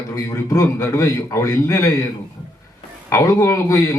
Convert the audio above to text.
ಇವರಿಬ್ರು ನಡುವೆ ಅವಳು ಇಲ್ದೇಲೆ ಏನು, ಅವಳಿಗೂ ಅವಳಿಗೂ.